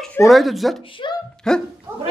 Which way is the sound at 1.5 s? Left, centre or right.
Centre.